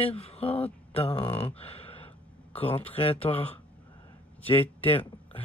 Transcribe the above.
Contre toi, j'étais.